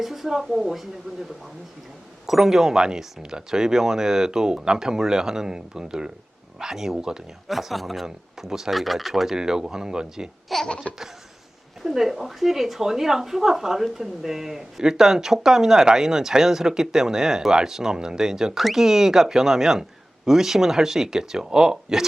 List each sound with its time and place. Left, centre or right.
0.0 s speech: centre
2.2 s speech: centre
7.4 s speech: centre
9.3 s speech: centre
10.5 s speech: centre
11.8 s speech: centre